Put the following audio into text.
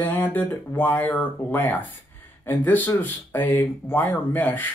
Banded wire lath. And this is a wire mesh.